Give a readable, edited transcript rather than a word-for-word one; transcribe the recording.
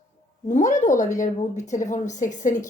Numara da olabilir bu bir telefon 82.